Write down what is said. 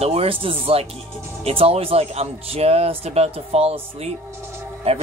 The worst is like, it's always like I'm just about to fall asleep.